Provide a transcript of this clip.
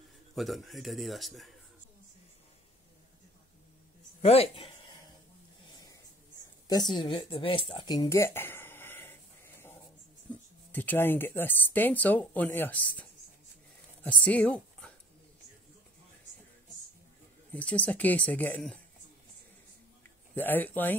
Hold on, how do I do this now? Right. This is about the best I can get to try and get this stencil onto a sail. It's just a case of getting the outline.